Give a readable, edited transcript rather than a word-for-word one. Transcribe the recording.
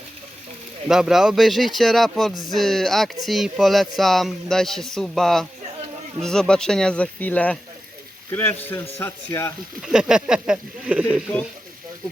Dobra, obejrzyjcie raport z akcji, polecam, dajcie suba. Do zobaczenia za chwilę. Krew, sensacja. Tylko.